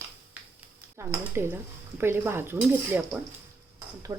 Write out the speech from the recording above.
चांगलं तेलात पहिले भाजून घेतली आपण. थोडं.